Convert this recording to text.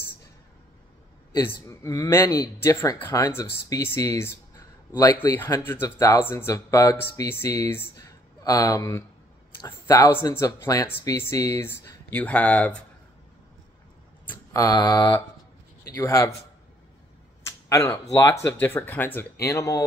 is many different kinds of species, likely hundreds of thousands of bug species, thousands of plant species. You have, I don't know, lots of different kinds of animals.